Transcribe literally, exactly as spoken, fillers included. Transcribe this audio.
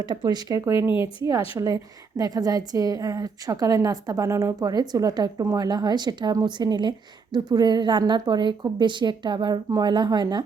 পরিষ্কার করে নিয়েছি। আসলে দেখা যায় যে সকালে নাস্তা বানানোর পরে চুলাটা একটু ময়লা হয়, সেটা মুছে নিলে দুপুরে রান্নার পরে খুব বেশি একটা আবার ময়লা হয় না।